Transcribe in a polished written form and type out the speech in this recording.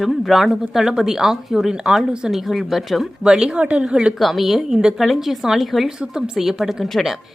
ராணுவ தளபதி ஆகியோரின் ஆலோசனைகள் மற்றும் வழிகாட்டல்களுக்கு அமைய இந்த களஞ்சிய சாலைகள் சுத்தம் செய்யப்படுகின்றன.